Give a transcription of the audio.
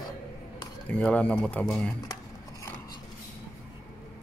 Tinggalan rambut abangnya.